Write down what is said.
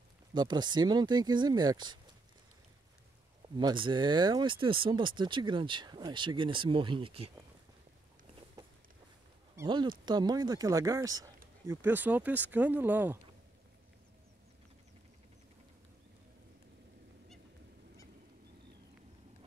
Lá pra cima não tem 15 metros. Mas é uma extensão bastante grande. Aí cheguei nesse morrinho aqui. Olha o tamanho daquela garça. E o pessoal pescando lá, ó.